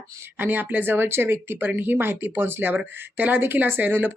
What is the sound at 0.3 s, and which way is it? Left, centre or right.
Speech, right.